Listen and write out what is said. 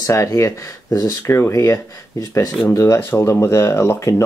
Side here, there's a screw here. You just basically undo that, it's hold on with a locking nut.